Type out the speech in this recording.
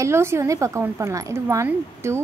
LOC வந்து இப்போ count பண்ணலாம். இது 1 2.